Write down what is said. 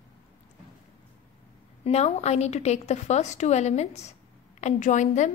Now I need to take the first two elements and join them